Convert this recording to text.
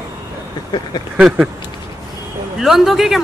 Loan दोगे क्या?